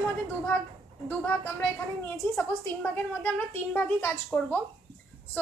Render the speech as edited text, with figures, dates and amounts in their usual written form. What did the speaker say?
মধ্যে দুভাগ আমরা এখানে নিয়েছি। সাপোজ তিন ভাগের মধ্যে আমরা তিন ভাগই কাজ করব। সো